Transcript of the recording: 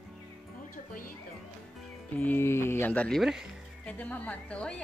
Mucho pollito. ¿Y andar libre? Es de mamá Toya.